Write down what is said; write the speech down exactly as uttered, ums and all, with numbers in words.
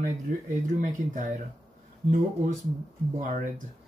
E Drew, e Drew McIntyre. No Holds Barred.